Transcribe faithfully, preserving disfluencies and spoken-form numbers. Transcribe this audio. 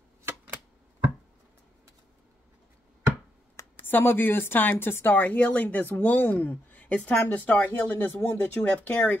Some of you, it's time to start healing this wound. It's time to start healing this wound that you have carried.